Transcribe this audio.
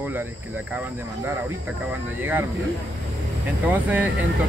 Dólares que le acaban de mandar, ahorita acaban de llegar, miren. Entonces, en total.